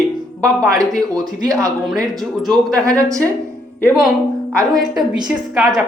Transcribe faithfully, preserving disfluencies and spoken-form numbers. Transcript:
বা বাড়িতে অতিথি আগমনের যোগ দেখা যাচ্ছে। এবং আরও একটা বিশেষ কাজ।